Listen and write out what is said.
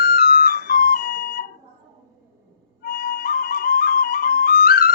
(no speech)